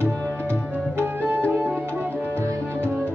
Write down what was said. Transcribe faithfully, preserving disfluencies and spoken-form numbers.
(no speech)